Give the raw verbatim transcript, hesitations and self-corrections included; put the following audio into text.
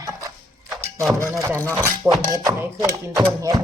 บอกเลยเนาะจ้ะเนาะป่นเห็ดใครเคยกินป่นเห็ด